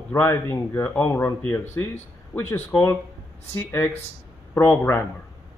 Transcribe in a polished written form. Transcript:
Driving Omron PLCs, which is called CX Programmer.